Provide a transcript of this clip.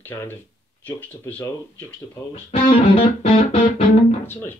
Kind of juxtapose. That's a nice